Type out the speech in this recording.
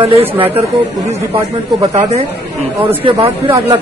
पहले इस मैटर को पुलिस डिपार्टमेंट को बता दें और उसके बाद फिर अगला।